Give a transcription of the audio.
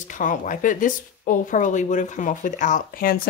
Can't wipe it. This all probably would have come off without hand